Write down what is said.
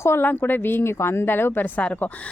முகம்லாம் கூட வீங்கிக்கும், அந்த அளவு பெருசாக இருக்கும்.